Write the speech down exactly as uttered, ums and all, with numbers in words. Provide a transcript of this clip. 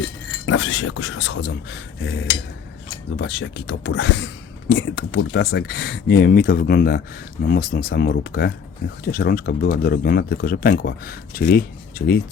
Zawsze się jakoś rozchodzą. Yy, Zobaczcie, jaki topór. Nie, topór tasek. Nie wiem, mi to wygląda na mocną samoróbkę. Chociaż rączka była dorobiona, tylko że pękła. Czyli, czyli.